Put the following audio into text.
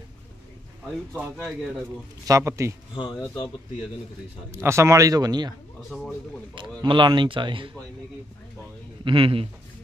आयु चाह का है गेड़ा को। चाय पत्ती। हाँ यार, चाय पत्ती है गन खरी सारी। असम वाली तो बनी है। असम वाली तो नहीं पावे। मलानी चाय। पानी की पावे।